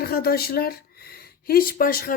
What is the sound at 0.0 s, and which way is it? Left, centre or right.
A woman's voice, left.